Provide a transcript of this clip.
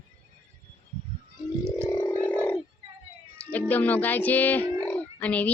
એકદમનો ગાજે અને.